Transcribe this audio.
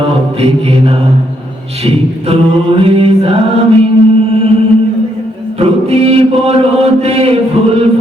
রক্তে কেনা সিক্ত এ জামিন, প্রতি পরতে ফুল।